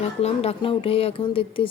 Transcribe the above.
রাখলাম। ঢাকনা উঠে এখন দেখতেছি।